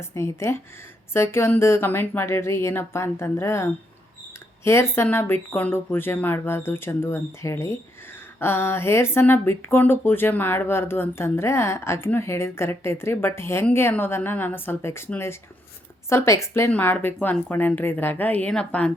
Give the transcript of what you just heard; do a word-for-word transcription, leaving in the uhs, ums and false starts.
ಸ್ನೇಹಿತೆ. ಸೊ ಆಕೆ ಒಂದು ಕಮೆಂಟ್ ಮಾಡಿಡ್ರಿ, ಏನಪ್ಪ ಅಂತಂದ್ರೆ ಹೇರ್ಸನ್ನು ಬಿಟ್ಕೊಂಡು ಪೂಜೆ ಮಾಡಬಾರ್ದು ಚಂದು ಅಂತ ಹೇಳಿ. ಹೇರ್ಸನ್ನು ಬಿಟ್ಕೊಂಡು ಪೂಜೆ ಮಾಡಬಾರ್ದು ಅಂತಂದರೆ ಆಕಿನೂ ಹೇಳಿದ ಕರೆಕ್ಟ್ ಐತ್ರಿ. ಬಟ್ ಹೆಂಗೆ ಅನ್ನೋದನ್ನು ನಾನು ಸ್ವಲ್ಪ ಎಕ್ಸ್ಪ್ಲನೇಷ್ ಸ್ವಲ್ಪ ಎಕ್ಸ್ಪ್ಲೇನ್ ಮಾಡಬೇಕು ಅಂದ್ಕೊಂಡೇನ್ರಿ ಇದ್ರಾಗ. ಏನಪ್ಪ.